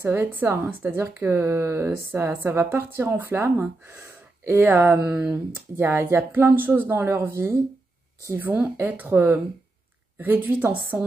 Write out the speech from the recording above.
Ça va être ça, hein, c'est-à-dire que ça va partir en flammes. Et il y a plein de choses dans leur vie qui vont être réduites en cendres.